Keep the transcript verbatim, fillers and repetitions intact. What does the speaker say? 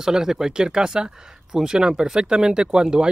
Solares de cualquier casa funcionan perfectamente cuando hay